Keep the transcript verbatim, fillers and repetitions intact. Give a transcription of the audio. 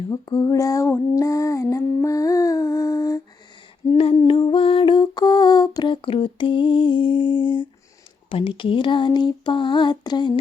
కూడా ఉన్నానమ్మా, నన్ను వాడుకో ప్రకృతి. పనికిరాని పాత్రను.